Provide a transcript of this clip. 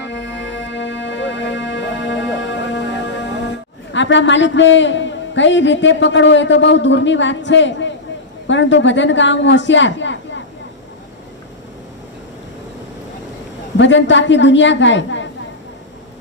આપણા માલિકને કઈ રીતે પકડવો એ તો બહુ દૂરની વાત છે, પરંતુ ભજન ગાવું હોશિયાર. ભજન તો આખી દુનિયા ગાય.